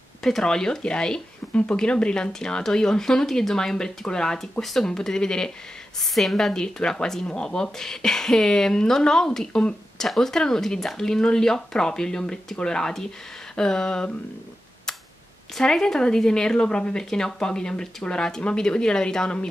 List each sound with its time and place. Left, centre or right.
0.2 s speech: centre
5.9 s speech: centre; by 10.0 s left
10.0 s speech: centre
15.5 s speech: centre